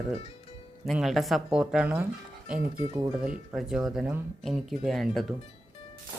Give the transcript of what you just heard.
നിങ്ങളുടെ സപ്പോർട്ടാണ് എനിക്ക് കൂടുതൽ പ്രചോദനം, എനിക്ക് വേണ്ടതും.